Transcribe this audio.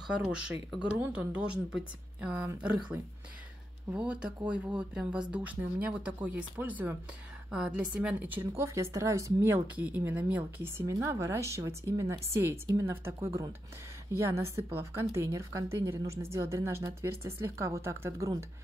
Хороший грунт, он должен быть рыхлый. Вот такой вот прям воздушный. У меня вот такой я использую для семян и черенков. Я стараюсь мелкие, именно мелкие семена выращивать, именно сеять, именно в такой грунт. Я насыпала в контейнер. В контейнере нужно сделать дренажное отверстие. Слегка вот так этот грунт.